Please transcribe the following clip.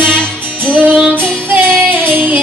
Uncle.